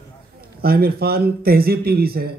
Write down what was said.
I am Irfan, Tehzeeb TV से।